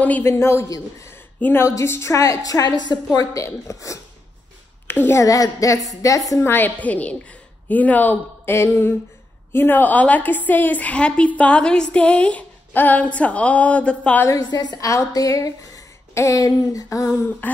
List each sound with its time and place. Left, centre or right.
0.2 s a woman's voice: left
1.4 s a woman's voice: left
3.4 s a woman's voice: left
4.8 s speech: left
5.2 s a woman's voice: left
6.4 s a woman's voice: left
8.5 s a woman's voice: left; by 14.2 s centre
14.5 s a woman's voice: left
14.8 s a woman's voice: left